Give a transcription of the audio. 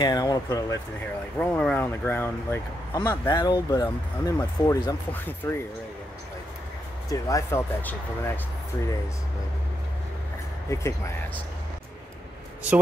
And I want to put a lift in here, like rolling around on the ground. Like, I'm not that old, but I'm in my 40s. I'm 43 already. And like, dude, I felt that shit for the next 3 days. Like, it kicked my ass. So.